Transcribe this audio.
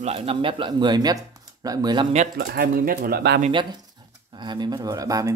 Loại 5m, loại 10m, loại 15m, loại 20m và loại 30m. Loại 20m và loại 30.